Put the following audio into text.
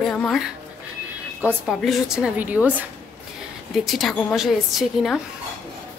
আমার cause publish হচ্ছে না ভিডিওস। দেখছি ঠাকুরমশাই এসছে কিনা।